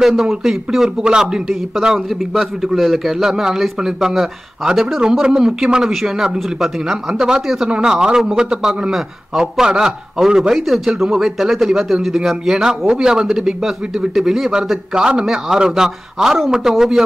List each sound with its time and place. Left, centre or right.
0.0 s a man's voice: centre
2.0 s a man's voice: centre